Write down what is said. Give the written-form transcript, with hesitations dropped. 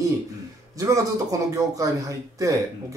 自分がずっとこの業界に入って、お客